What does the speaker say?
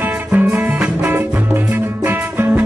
(no speech)